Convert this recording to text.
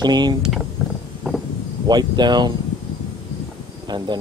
Clean, wipe down, and then